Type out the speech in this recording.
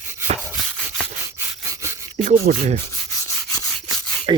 이거 보세요.